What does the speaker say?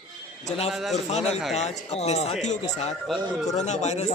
जनाब इरफान अली ताज अपने साथियों के साथ कोरोना वायरस।